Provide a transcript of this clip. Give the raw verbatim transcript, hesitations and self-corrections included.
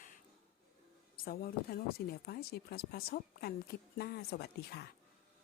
สวรุธโลกซีเนียร์ไฟจีพลัสพบกันคลิปหน้าสวัสดีค่ะ